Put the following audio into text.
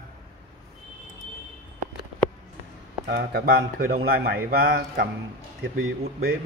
Các bạn khởi động lại máy và cắm thiết bị USB.